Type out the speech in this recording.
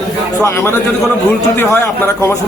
তো আমাদের যদি কোনো ভুল ত্রুটি হয় আপনারা ক্ষমা।